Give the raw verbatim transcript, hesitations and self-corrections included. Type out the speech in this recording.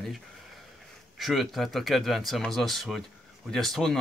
Is. Sőt, hát a kedvencem az az, hogy, hogy ezt honnan